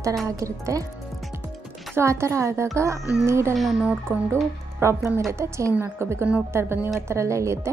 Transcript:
ಥರ ಆಗಿರುತ್ತೆ. ಸೊ ಆ ಥರ ಆದಾಗ ನೀಡಲ್ನ ನೋಡಿಕೊಂಡು ಪ್ರಾಬ್ಲಮ್ ಇರುತ್ತೆ, ಚೇಂಜ್ ಮಾಡ್ಕೋಬೇಕು. ನೋಡ್ತಾ ಇರ್ಬೋದು ನೀವು, ಆ ಥರ ಎಲ್ಲ ಎಳೆಯುತ್ತೆ.